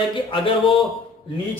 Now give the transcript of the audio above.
कि अगर वो नीच।